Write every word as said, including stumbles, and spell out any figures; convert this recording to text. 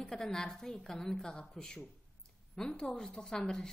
Нарықтық экономикаға көшу. Мың тоғыз жүз тоқсан бірінші.